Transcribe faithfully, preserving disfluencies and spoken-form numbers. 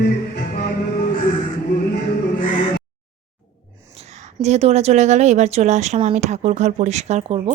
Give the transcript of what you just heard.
যেহেতু ওরা চলে গেল, এবার চলে আসলাম আমি ঠাকুর ঘর পরিষ্কার করব।